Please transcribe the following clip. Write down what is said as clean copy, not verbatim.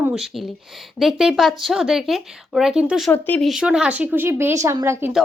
মুশকিলই। দেখতেই পাচ্ছ ওদেরকে, ওরা কিন্তু সত্যি ভীষণ হাসি খুশি। বেশ আমরা কিন্তু।